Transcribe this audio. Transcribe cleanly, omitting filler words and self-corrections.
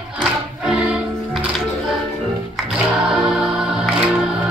A friend.